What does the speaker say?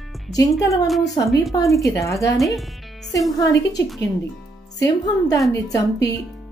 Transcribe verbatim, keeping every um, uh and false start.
జింకల వనం సమీపానికి రాగానే సింహానికి చిక్కింది. సింహం దాన్ని చంపి.